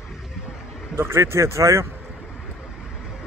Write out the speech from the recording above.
Dok litije traju.